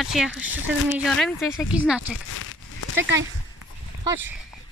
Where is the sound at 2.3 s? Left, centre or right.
Left.